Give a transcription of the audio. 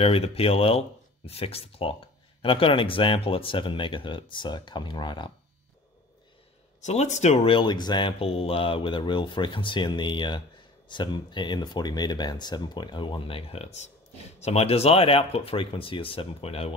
Vary the PLL and fix the clock. And I've got an example at 7 megahertz coming right up. So let's do a real example with a real frequency in the 40 meter band, 7.01 megahertz. So my desired output frequency is 7.01